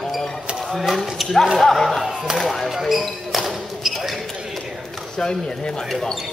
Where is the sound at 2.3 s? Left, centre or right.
Centre.